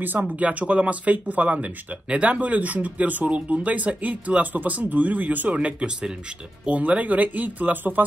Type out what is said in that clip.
insan bu gerçek olamaz, fake bu falan demişti. Neden böyle düşündükleri sorulduğunda ise ilk The Last of Us'ın duyuru videosu örnek gösterilmişti. Onlara göre ilk The Last of Us